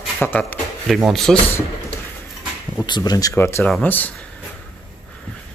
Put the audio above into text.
Faqat remontsiz. 31-kvartiramiz.